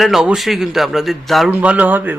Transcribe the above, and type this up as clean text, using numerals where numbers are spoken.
অবশ্যই কিন্তু আপনাদের দারুণ ভালো হবে।